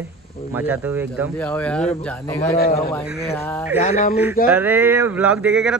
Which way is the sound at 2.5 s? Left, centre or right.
Left.